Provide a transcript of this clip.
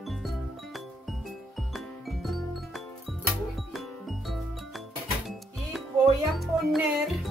Muy bien. Y voy a poner